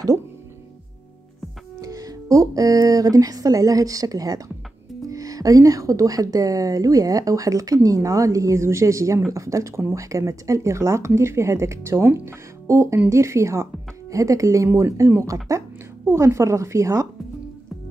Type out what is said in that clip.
و غادي نحصل على هذا الشكل هذا. غادي ناخذ واحد الوعاء أو واحد القنينه اللي هي زجاجيه، من الأفضل تكون محكمة الاغلاق، ندير فيها داك الثوم وندير فيها هذاك الليمون المقطع وغنفرغ فيها.